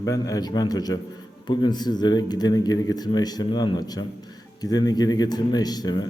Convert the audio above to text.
Ben Ercüment Hoca. Bugün sizlere gideni geri getirme işlemini anlatacağım. Gideni geri getirme işlemi.